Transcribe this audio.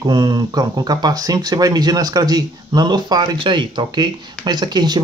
Com capacímetro, você vai medir na escala de nanofarad aí, tá ok? Mas aqui a gente